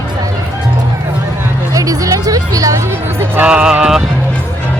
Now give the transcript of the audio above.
એ Disneyland જેવી જ feel આવે છે, મ્યુઝિક.